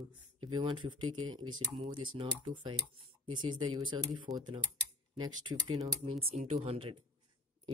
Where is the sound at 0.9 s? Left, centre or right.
Right.